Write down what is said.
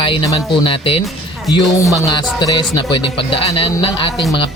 Kaya naman po natin yung mga stress na pwedeng pagdaanan ng ating mga